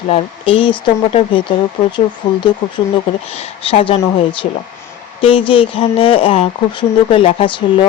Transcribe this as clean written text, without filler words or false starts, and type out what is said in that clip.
আর এই স্তম্ভটার ভেতরে প্রচুর ফুল দিয়ে খুব সুন্দর করে সাজানো হয়েছিল। তো এই যে এখানে খুব সুন্দর করে লেখা ছিল।